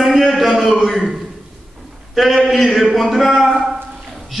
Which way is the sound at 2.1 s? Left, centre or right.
Centre.